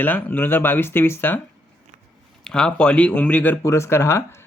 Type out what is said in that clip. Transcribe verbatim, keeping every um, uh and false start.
दोन हजार बावीस तेवीसचा हा पॉली उमरीगर पुरस्कार हा.